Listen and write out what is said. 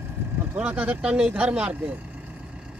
और थोड़ा कैसे टन इधर मार दें।